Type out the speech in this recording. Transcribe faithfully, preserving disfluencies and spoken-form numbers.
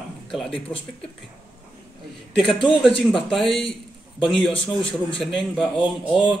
Kala di prospektif ke. Te kato ka jing batai bangi yo snow serum seneng ba ong o.